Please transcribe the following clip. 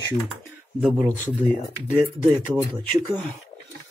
Добрался до этого датчика.